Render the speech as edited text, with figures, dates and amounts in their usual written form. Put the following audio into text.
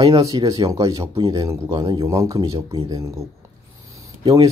마이너스 1에서 0까지 적분이 되는 구간은 요만큼이 적분이 되는 거고, 0에서